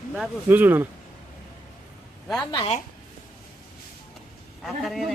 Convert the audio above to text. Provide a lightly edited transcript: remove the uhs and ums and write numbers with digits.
నువ్వు చూడన్న. రామ్మా.